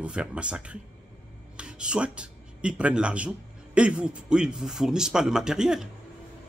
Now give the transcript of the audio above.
Vous faire massacrer. Soit ils prennent l'argent et ils vous fournissent pas le matériel.